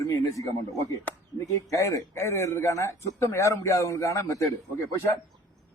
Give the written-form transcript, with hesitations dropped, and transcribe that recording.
NSC commando. Okay, இன்னைக்கு கயிறு ஏறுறதுக்கான சுத்தம் ஏற முடியாதவங்களுக்கான method. Okay, position.